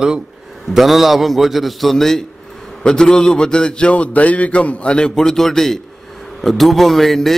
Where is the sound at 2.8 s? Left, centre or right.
Centre.